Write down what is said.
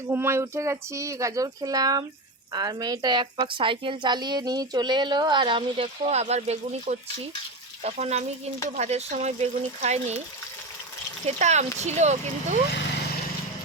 ঘুমায় উঠে গেছি, গাজর খেলাম, আর মেয়েটা এক পাক সাইকেল চালিয়ে নিয়ে চলে এলো। আর আমি দেখো আবার বেগুনি করছি। তখন আমি কিন্তু ভাতের সময় বেগুনি খাইনি, খেতাম ছিল কিন্তু।